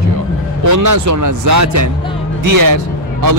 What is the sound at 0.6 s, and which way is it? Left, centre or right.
A man's voice, right.